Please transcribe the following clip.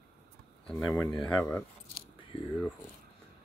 And then when you have it, beautiful.